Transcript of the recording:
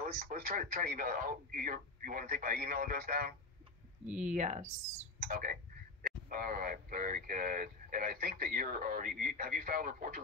Let's try to email. You want to take my email address down? Yes. Okay. All right. Very good. And I think that you're already. Have you filed a report to